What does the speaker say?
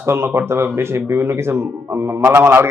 কাজকর্ম করতে হবে, বেশি বিভিন্ন কিছু মালামাল।